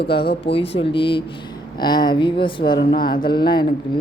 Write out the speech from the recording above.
பொய் சொல்லி வியூவர்ஸ் வரணும், அதெல்லாம் எனக்கு இல்லை.